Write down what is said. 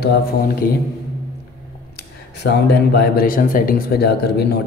तो आप फ़ोन की sound and vibration settings पे जाकर भी नोट।